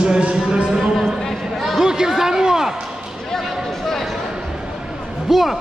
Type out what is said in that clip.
Руки в замок! В бок!